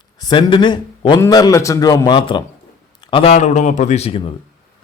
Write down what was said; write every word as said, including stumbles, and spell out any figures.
സെന്റിന് ഒന്നര ലക്ഷം രൂപ മാത്രം. അതാണ് ഉടമ പ്രതീക്ഷിക്കുന്നത്.